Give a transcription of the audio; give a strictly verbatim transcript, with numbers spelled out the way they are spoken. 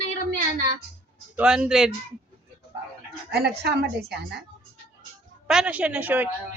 Nahiram ni Ana? two hundred. Ay, nagsama din siya na? Paano siya na short?